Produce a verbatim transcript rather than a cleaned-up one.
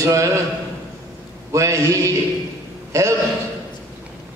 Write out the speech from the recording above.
Israel, where he helped.